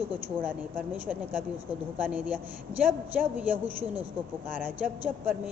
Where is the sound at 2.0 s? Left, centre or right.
Centre.